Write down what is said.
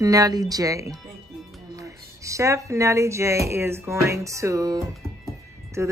Nellie J. Thank you very much. Chef Nellie J is going to do